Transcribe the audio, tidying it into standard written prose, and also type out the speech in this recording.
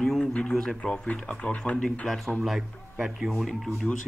New videos and profit. A crowdfunding platform like Patreon introduces.